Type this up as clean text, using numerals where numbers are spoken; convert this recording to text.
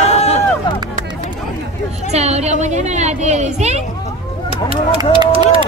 자, 우리 어머니 하나, 둘, 셋.